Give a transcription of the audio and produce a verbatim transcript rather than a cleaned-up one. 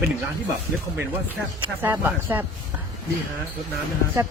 เป็นหนึ่งร้านที่แบบ recommend ว่าแซ่บแซ่บ แซ่บอะ มาก แซ่บ ๆนี่ฮะรสน้ำนะฮะ แซ่บ.